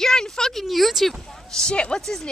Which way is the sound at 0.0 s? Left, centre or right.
Centre.